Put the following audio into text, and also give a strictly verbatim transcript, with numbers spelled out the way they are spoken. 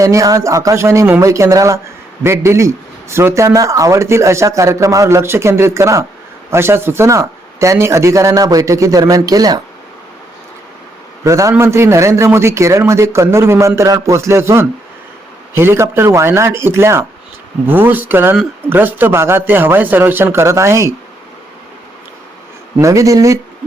यांनी आज आकाशवाणी मुंबई केंद्राला भेट दिली. श्रोत्यांना आवडतील अशा कार्यक्रमावर लक्ष केंद्रित करा, अशा सूचना त्यांनी अधिकाऱ्यांना बैठकीदरम्यान केल्या. प्रधानमंत्री नरेंद्र मोदी केरळमध्ये कन्नूर विमानतळावर पोहोचले असून हेलिकॉप्टर वायनाड इथल्या भूस्खलनग्रस्त भागाचे हवाई सर्वेक्षण करत आहे. नवी दिल्लीत.